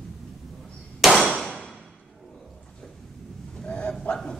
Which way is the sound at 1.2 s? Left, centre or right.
Centre.